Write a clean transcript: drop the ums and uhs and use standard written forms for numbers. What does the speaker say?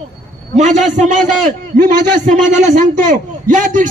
माझा समाज आहे, मी माझ्या समाजाला सांगतो, या.